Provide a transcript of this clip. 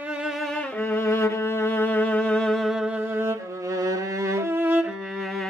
(no speech)